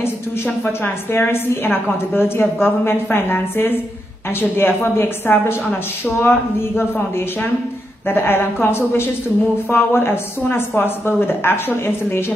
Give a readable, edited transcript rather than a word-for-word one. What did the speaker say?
Institution for transparency and accountability of government finances and should therefore be established on a sure legal foundation, that the Island Council wishes to move forward as soon as possible with the actual installation.